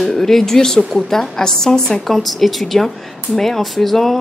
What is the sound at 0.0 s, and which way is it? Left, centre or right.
A woman's voice, centre.